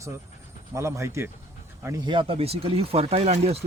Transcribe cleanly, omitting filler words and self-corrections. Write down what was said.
असं मला माहिती आहे. आणि हे आता बेसिकली ही फर्टाईल अंडी असतील.